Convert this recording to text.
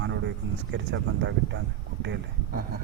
ഉമ്മാനോട് ചോദിക്കും, നിസ്കരിച്ചപ്പോൾ എന്താ കിട്ടാന്ന്, കുട്ടിയല്ലേ.